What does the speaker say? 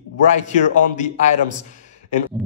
right here on the items. And